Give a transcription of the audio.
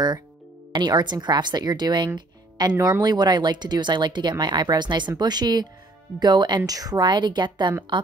Any arts and crafts that you're doing. And normally what I like to do is I like to get my eyebrows nice and bushy, go and try to get them up.